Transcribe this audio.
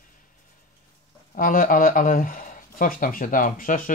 Ale coś tam się da przeszyć.